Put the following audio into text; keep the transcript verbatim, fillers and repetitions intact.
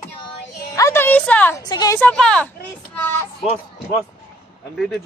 Ano itong isa? Sige, isa pa. Christmas. Boss, boss. I'm ready.